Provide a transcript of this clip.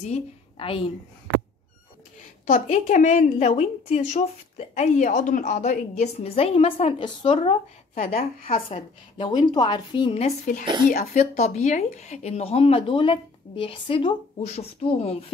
دي عين. طب إيه كمان لو انت شفت اي عضو من أعضاء الجسم زي مثلا السرة فده حسد. لو انتوا عارفين ناس في الحقيقة في الطبيعي ان هم دولت بيحسدوا وشفتوهم.